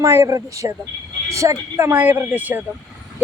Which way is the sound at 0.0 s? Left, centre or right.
Right.